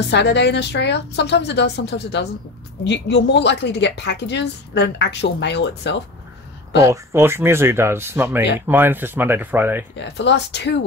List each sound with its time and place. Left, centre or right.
0.1 s a woman's voice: left
6.8 s speech: centre
9.9 s a woman's voice: left